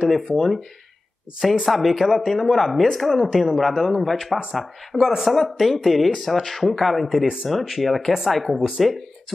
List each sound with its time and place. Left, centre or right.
0.0 s speech: centre
1.7 s speech: centre
8.5 s speech: centre